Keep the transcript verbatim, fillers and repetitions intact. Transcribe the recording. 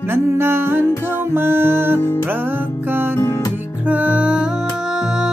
นานๆเข้ามา รักกันอีกครั้ง